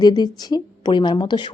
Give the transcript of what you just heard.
দিয়ে দিচ্ছি পরিমাণ মতো।